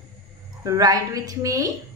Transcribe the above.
Write with me.